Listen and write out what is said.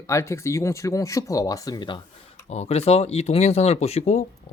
RTX 2070 슈퍼가 왔습니다. 그래서 이 동영상을 보시고